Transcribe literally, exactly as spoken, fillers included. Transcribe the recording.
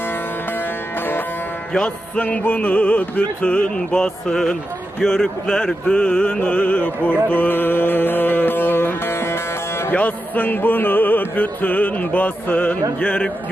Yazsın bunu bütün basın, yörükler dünü kurdu. Yazsın bunu bütün basın, yörük.